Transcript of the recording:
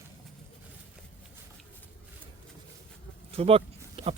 두 바퀴.